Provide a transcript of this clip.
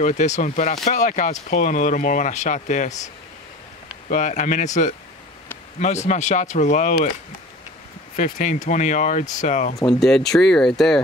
With this one, but I felt like I was pulling a little more when I shot this. But I mean, most of my shots were low at 15, 20 yards, so. One dead tree right there.